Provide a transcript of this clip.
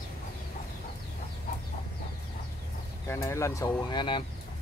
Cây này lên xù nha anh em.